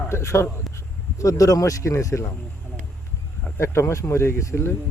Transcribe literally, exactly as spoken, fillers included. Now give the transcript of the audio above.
চোদ্দোটা মোষ কিনেছিলাম, একটা মোষ মরে গেছিল।